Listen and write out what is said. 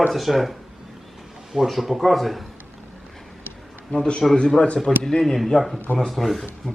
Це ще от що показує. Надо ще розібратися по деленням, як тут по настройкам. Ну,